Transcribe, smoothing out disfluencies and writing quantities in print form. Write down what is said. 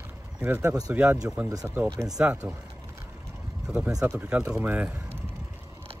In realtà questo viaggio, quando è stato pensato, è stato pensato più che altro come